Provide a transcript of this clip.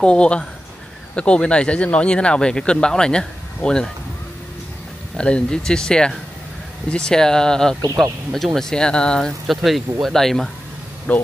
Cô bên này sẽ nói như thế nào về cái cơn bão này nhé. Ôi này này. Ở đây là chiếc xe công cộng, nói chung là xe cho thuê dịch vụ đầy mà đổ.